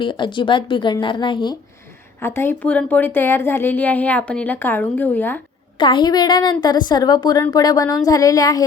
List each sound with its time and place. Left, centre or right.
0.0 s a woman's voice: centre
5.7 s speech: centre